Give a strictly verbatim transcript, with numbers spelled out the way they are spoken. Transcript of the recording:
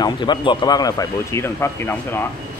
Nóng thì bắt buộc các bác là phải bố trí đường thoát khí nóng cho nó.